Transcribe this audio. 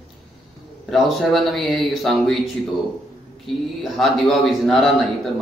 राऊत साहेबांना मी हे सांगू इच्छितो की हा दिवा विझणारा नाही तर.